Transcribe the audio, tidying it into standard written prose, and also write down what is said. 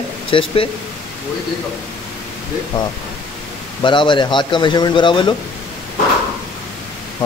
Chest पे। वही देख। हाँ बराबर है, हाथ का मेजरमेंट बराबर लो।